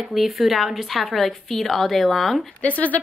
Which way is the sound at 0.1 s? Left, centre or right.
Centre.